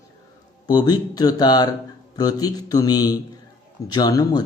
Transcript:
পবিত্রতার প্রতীক তুমি জন্ম।